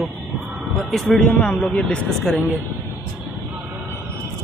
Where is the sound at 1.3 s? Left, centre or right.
Centre.